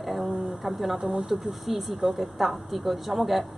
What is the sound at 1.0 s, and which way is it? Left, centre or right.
Speech, right.